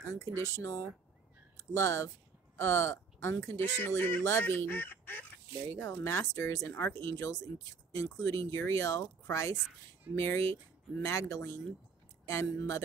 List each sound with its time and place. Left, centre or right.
0.1 s speech: left